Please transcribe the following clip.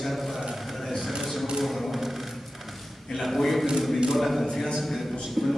Para agradecerle al señor gobernador el apoyo que nos brindó, la confianza que depositó en